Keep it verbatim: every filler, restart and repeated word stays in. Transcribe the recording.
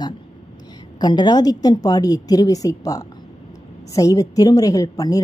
கண்டராதித்தன் பாடிய திருவிசைப்பா. சைவத் திருமுறைகள் பன்னிரண்டு.